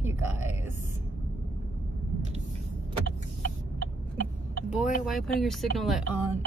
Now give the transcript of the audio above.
You guys. Boy, why are you putting your signal light on?